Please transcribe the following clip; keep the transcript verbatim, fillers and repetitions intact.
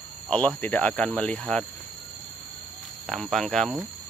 Allah tidak akan melihat tampang kamu.